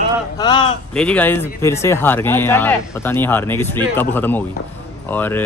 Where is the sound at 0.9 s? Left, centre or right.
Centre.